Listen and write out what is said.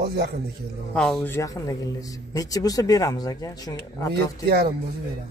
Hozir yaqinda keldim. Ha, o'zi yaqinda keldingiz. Nechi bo'lsa beramiz, aka? Shunga 17,5 bo'lsa beramiz.